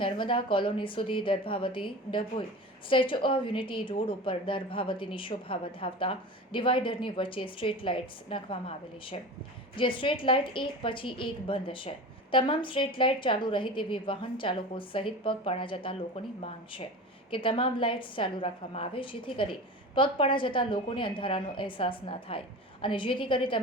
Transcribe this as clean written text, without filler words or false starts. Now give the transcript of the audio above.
Narmada colony સુધી દર્ભાવતી Dabhoi statue of unity road ઉપર દર્ભાવતીની શોભા વધાવતા ડિવાઈડરની વચ્ચે સ્ટ્રીટ લાઇટ્સ નાખવામાં આવેલી છે, જે સ્ટ્રીટ લાઇટ એક પછી એક બંધ છે. તમામ સ્ટ્રીટ લાઇટ ચાલુ રહે તેવી વાહન ચાલકો સહિત પગપાળા જતા લોકોની માંગ છે કે તમામ લાઇટ્સ ચાલુ રાખવામાં આવે, જેથી કરી પગપાળા જતા લોકોને અંધારાનો અહેસાસ ન થાય અને જેથી કરી.